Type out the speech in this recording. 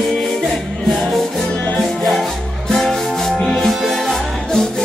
En la playa.